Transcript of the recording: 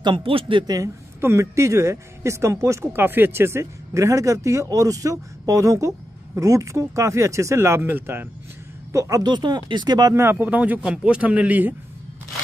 Compost देते हैं तो मिट्टी जो है इस कंपोस्ट को काफ़ी अच्छे से ग्रहण करती है और उससे पौधों को, रूट्स को काफ़ी अच्छे से लाभ मिलता है। तो अब दोस्तों इसके बाद मैं आपको बताऊं जो कंपोस्ट हमने ली है।